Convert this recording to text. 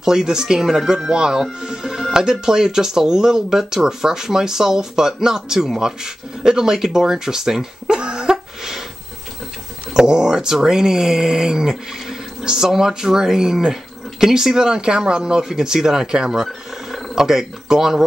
Played this game in a good while. I did play it just a little bit to refresh myself, but not too much. It'll make it more interesting. Oh, it's raining! So much rain! Can you see that on camera? I don't know if you can see that on camera. Okay, go on.